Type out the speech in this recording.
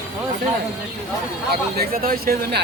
পাগল দেখছে তো সেই জন্য।